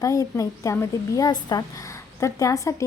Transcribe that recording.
येत नाहीत, त्यामध्ये बिया असतात. तर त्यासाठी.